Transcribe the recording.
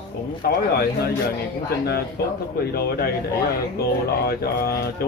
Cũng tối rồi, thôi giờ Nghiệp cũng xin kết thúc video ở đây để cô lo cho chú.